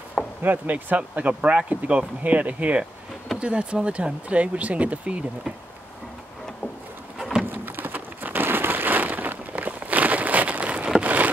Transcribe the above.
I'm gonna have to make something like a bracket to go from here to here. We'll do that some other time. Today, we're just gonna get the feed in it.